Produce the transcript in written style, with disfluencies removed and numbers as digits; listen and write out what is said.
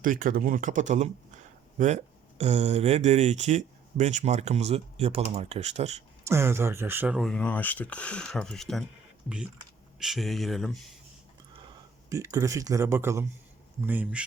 Dakikada bunu kapatalım ve RDR2 benchmark'ımızı yapalım arkadaşlar. Evet arkadaşlar, oyunu açtık. Hafiften bir şeye girelim. Bir grafiklere bakalım. Neymiş?